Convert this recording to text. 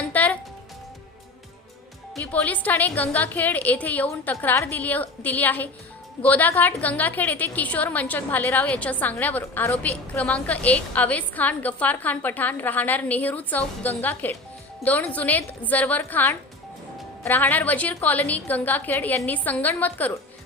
नंतर मी पोलीस ठाणे गंगाखेड येथे येऊन तक्रार दिली दिली आहे. गोदाघाट गंगाखेड येथे किशोर मंचक भालेराव याच्या सांगण्यावरून आरोपी क्रमांक 1 आवेज खान गफ्फार खान पठाण, राहणार नेहरू चौक गंगाखेड, 2 जुनेद जरवर खान, राहणार वजीर कॉलनी गंगाखेड यांनी संगनमत करून.